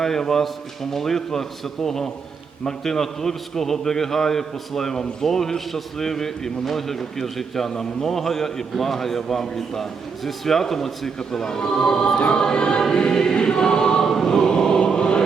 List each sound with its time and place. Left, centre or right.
0.0 s a man's voice: centre
11.2 s choir: centre
14.0 s choir: centre; by 15.2 s left